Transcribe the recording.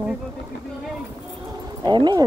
É mesmo.